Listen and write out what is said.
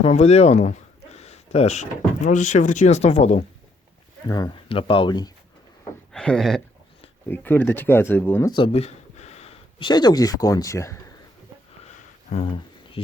Mam wydejoną. Też. Może się wróciłem z tą wodą. No, dla Pauli. Kurde, ciekawe, co by było. No co by. Siedział gdzieś w kącie. No.